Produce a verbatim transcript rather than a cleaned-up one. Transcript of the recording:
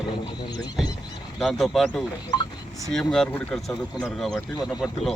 వ్యక్తి. దాంతోపాటు సీఎం గారు కూడా ఇక్కడ చదువుకున్నారు కాబట్టి వనపర్తిలో.